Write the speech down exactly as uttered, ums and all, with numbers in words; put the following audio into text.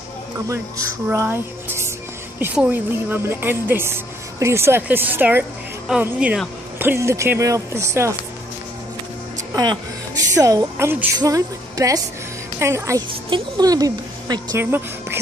I'm gonna try to, before we leave, I'm gonna end this video so I can start, um, you know, putting the camera up and stuff. Uh, so I'm trying my best, and I think I'm gonna be bringing my camera because.